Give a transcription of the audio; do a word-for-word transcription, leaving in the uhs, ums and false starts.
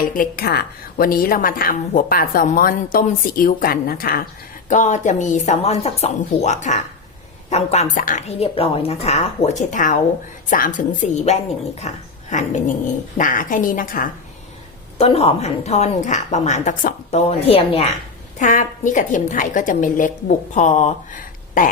เล็กๆค่ะ วันนี้เรามาทำหัวปลาแซลมอนต้มซีอิ๊วกันนะคะ ก็จะมีแซลมอนสักสองหัวค่ะ ทำความสะอาดให้เรียบร้อยนะคะ หัวไชเท้าสามถึงสี่แว่นอย่างนี้ค่ะ หั่นเป็นอย่างนี้ หนาแค่นี้นะคะ ต้นหอมหั่นท่อนค่ะ ประมาณสักสองต้นเทียมเนี่ย ถ้านี่กระเทียมไทยก็จะเม็ดเล็กบุกพอ แต